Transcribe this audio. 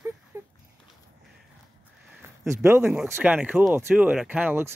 This building looks kind of cool too. It kind of looks